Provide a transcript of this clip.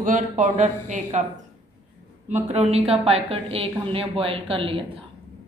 Sugar powder 1 cup, macaroni का packet एक हमने बॉईल कर लिया था।